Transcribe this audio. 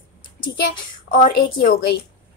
ठीक है, और एक ये हो गई।